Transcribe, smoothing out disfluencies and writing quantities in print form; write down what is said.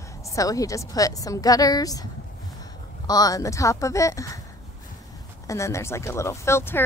So he just put some gutters on the top of it, and then there's like a little filter.